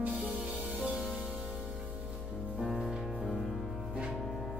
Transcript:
(no speech)